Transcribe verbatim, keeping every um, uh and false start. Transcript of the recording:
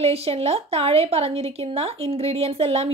താഴെ പറഞ്ഞിരിക്കുന്ന ഇൻഗ്രീഡിയൻസ് എല്ലാം.